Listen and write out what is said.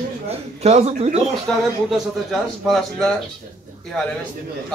Kazım duydun mu? Bu kuşları burada satacağız. Parasını da ihalenin.